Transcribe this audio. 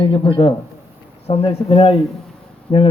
അനുഗ്രഹിക്കപ്പെട്ട സന്ദേശത്തിനായി ഞങ്ങൾ.